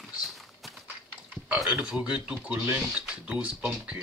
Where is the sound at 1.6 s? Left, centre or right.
Centre.